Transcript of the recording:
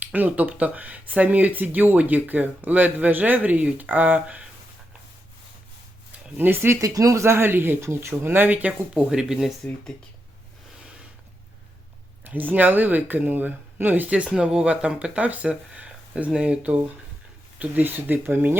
Ну, тобто самі оці діодики ледве жевріють, а не світить, ну, взагалі геть нічого. Навіть як у погрібі не світить. Зняли, викинули. Ну, звісно, Вова там питався з нею, то туди-сюди поміняв.